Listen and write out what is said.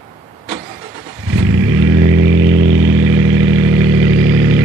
(no speech)